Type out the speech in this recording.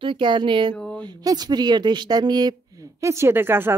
gəlinin. Heç bir yerdə işləməyib, heç yerdə qazanıb.